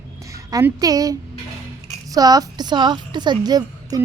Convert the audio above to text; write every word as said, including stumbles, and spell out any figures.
అంతే, soft soft సజ్జ.